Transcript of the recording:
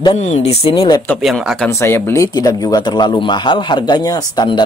Dan di sini laptop yang akan saya beli tidak juga terlalu mahal, harganya standar.